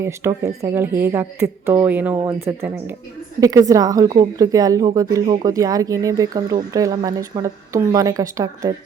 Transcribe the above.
ಎಷ್ಟೋ ಕೆಲಸಗಳು ಹೇಗಾಗ್ತಿತ್ತೋ ಏನೋ ಅನಿಸುತ್ತೆ ನನಗೆ. Because ರಾಹುಲ್ಗೆ ಒಬ್ರಿಗೆ ಅಲ್ಲಿ ಹೋಗೋದು, ಇಲ್ಲಿ ಹೋಗೋದು, ಯಾರಿಗೇನೇ ಬೇಕಂದ್ರೂ ಒಬ್ಬರೇ ಎಲ್ಲ ಮ್ಯಾನೇಜ್ ಮಾಡೋದು ತುಂಬಾ ಕಷ್ಟ ಆಗ್ತಾಯಿತ್ತು.